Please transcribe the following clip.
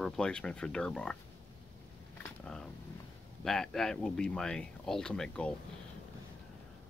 Replacement for Durbar. That will be my ultimate goal.